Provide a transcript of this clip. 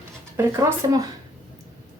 Прикрасимо.